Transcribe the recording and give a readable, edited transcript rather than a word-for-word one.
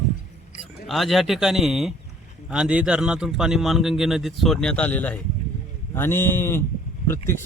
आज ह्या ठिकाणी आंधी धरणातून पाणी माणगंगे नदीत सोडण्यात आलेलं आहे आणि प्रत्येक.